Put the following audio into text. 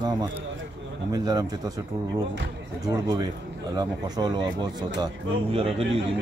امید لرم چې تاسو ټول روغ جوړ به وئ، الله مو خوشحاله او آباد ساته. نن موږ راغلي.